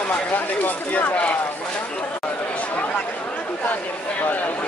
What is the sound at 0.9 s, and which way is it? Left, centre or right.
Speech, left.